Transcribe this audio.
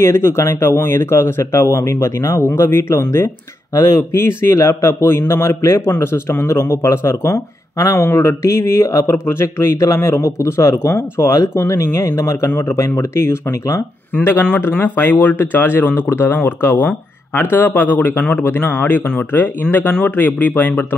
எதுக்கு கனெக்ட் ஆகும், எதுக்காக செட் ஆகும் அப்படின்னு பார்த்தீங்கன்னா, உங்கள் வீட்டில் வந்து அதாவது பிசி, லேப்டாப்போ இந்த மாதிரி ப்ளே பண்ணுற சிஸ்டம் வந்து ரொம்ப பழசாக இருக்கும். ஆனால் உங்களோட டிவி அப்புறம் ப்ரொஜெக்டர் இதெல்லாமே ரொம்ப புதுசாக இருக்கும். ஸோ அதுக்கு வந்து நீங்கள் இந்த மாதிரி கன்வெர்ட்டர் பயன்படுத்தி யூஸ் பண்ணிக்கலாம். இந்த கன்வெர்ட்டருக்குமே 5 வோல்ட் சார்ஜர் வந்து கொடுத்தா தான் ஒர்க் ஆகும். அடுத்ததாக பார்க்கக்கூடிய கன்வெர்ட்டர் பார்த்தீங்கன்னா ஆடியோ கன்வெர்ட்டர். இந்த கன்வெர்ட்டர் எப்படி பயன்படுத்தலாம்?